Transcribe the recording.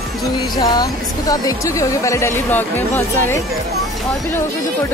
जूही झा, इसको तो आप देख चुके होंगे पहले दिल्ली ब्लॉग में बहुत सारे और भी लोगों को जो फोटो।